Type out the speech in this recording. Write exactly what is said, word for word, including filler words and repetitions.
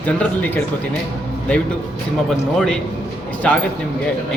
ಜನರಲ್ಲಿ ಕೇಳ್ಕೊತೀನಿ, ದಯವಿಟ್ಟು ಸಿನಿಮಾ ಬಂದು ನೋಡಿ, ಇಷ್ಟ ಆಗುತ್ತೆ ನಿಮಗೆ.